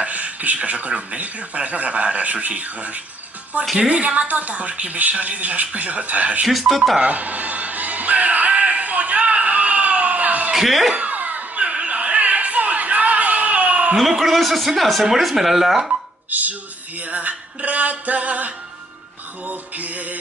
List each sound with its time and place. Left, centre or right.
0.0 s speech: right
6.4 s speech: centre
7.0 s music: right
10.5 s speech: centre
11.0 s a sound: right
14.1 s speech: centre
16.3 s a sound: right
17.0 s speech: right